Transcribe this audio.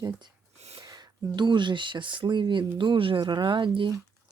Дуже щасливі, дуже раді.